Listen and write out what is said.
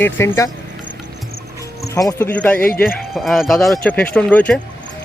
Centre সমস্ত কিছুটা। এই যে দাদার হচ্ছে ফেস্টন রয়েছে।